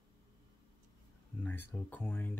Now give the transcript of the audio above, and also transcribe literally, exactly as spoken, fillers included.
Nice little coin.